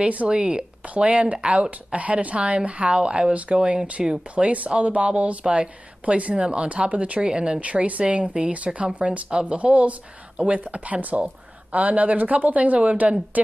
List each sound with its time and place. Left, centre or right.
0.3 s speech: right
2.0 s a woman's voice: right
7.2 s speech: right
7.7 s speech: right
8.0 s a woman's voice: right
9.3 s speech: right
10.7 s a woman's voice: right